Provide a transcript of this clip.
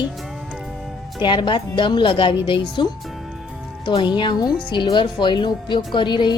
ત્યારબાદ દમ લગાવી દઈશું. તો અહીંયા હું સિલ્વર ફોઇલનો ઉપયોગ કરી રહી.